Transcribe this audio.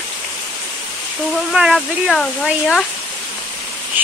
Chuva maravilhosa aí, ó.